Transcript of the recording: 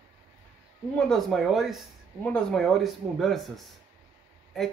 Uma das maiores mudanças é